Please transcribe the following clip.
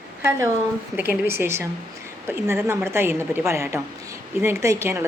Hello, എന്തൊക്കെയുണ്ട് വിശേഷം? അപ്പോൾ ഇന്നത്തെ നമ്മുടെ തയ്യലിനെ പറ്റി പറയാം കേട്ടോ. ഇന്ന് എനിക്ക് തയ്ക്കാനുള്ളത്.